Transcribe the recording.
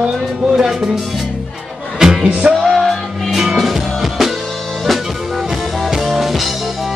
Soy pura tristeza y soy.